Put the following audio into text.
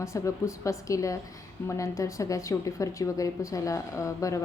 सगळं पुसपास केलं, मग नंतर सगळ्यात शेवटी फरशी वगैरे पुसायला बरं.